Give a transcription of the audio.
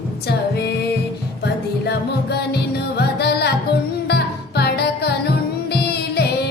చవే పదిలముగ నిన్ను వదలకుండా పడక నుండి.